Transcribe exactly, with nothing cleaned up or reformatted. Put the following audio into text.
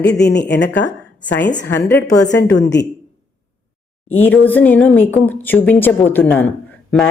దీని వెనక science hundred percent ఉంది. ఈరోజు నేను మీకు చూపించబోతున్నాను.